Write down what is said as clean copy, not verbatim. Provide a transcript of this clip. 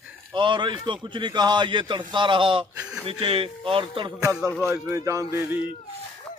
और इसको कुछ नहीं कहा, ये तड़फता रहा नीचे और तड़फता तड़फता इसने जान दे दी।